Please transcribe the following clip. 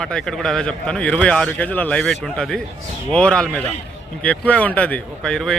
ఇక్కడ కూడా అదే చెప్తాను, 26 కేజీల లైవ్ వెయిట్ ఉంటుంది ఓవరాల్ మీద. ఇంకెక్కువే ఉంటుంది, ఒక 20.